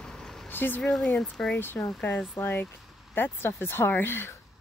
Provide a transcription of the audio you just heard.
She's really inspirational because, like, that stuff is hard.